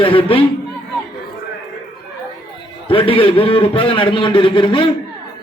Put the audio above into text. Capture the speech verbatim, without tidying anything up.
போட்டிகள் விறுவிறுப்பாக நடந்து கொண்டிருக்கிறது.